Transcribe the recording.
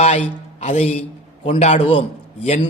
அதை கொண்டாடுவோம்.